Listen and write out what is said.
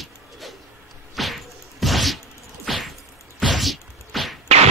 (no speech)